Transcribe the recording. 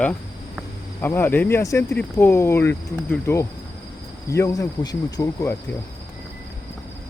아마 래미안 센트리폴 분들도 이 영상 보시면 좋을 것 같아요.